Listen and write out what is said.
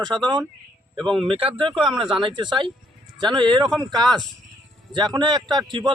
জনসাধারণ এবং মেকারদেরকেও আমরা জানাইতে চাই যেন এরকম কাজ যখন একটা টিউবওয়েল।